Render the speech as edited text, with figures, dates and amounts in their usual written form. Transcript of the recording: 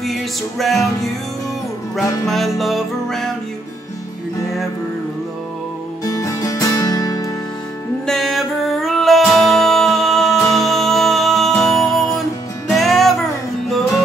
Fears surround you, wrap my love around you. You're never alone. Never alone. Never alone.